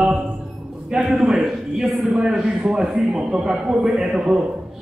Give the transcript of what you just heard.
Как ты думаешь, если бы твоя жизнь была фильмом, то какой бы это был?